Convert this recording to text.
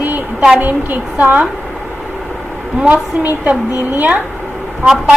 तालीम की अक़साम, मौसमी तब्दीलियाँ।